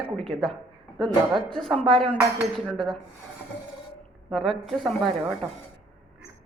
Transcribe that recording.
കുടിക്കും. ഇത് നിറച്ച് സംഭാരം ഉണ്ടാക്കി വെച്ചിട്ടുണ്ട്. ഇതാ നിറച്ച് സംഭാരം കേട്ടോ.